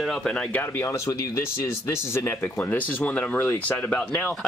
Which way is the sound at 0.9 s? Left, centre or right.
Left.